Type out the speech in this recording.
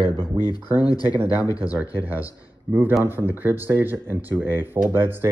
We've currently taken it down because our kid has moved on from the crib stage into a full bed stage.